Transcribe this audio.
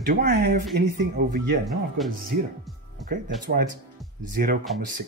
Do I have anything over here? No, I've got a 0. Okay, that's why it's 0, 6.